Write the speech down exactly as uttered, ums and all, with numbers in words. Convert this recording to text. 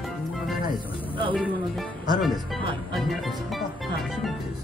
売り物じゃないですよね。あ、売り物です。あるんですか？はい、あります。サバ、初めてです。